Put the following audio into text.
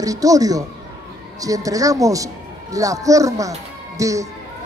Territorio, si entregamos la forma de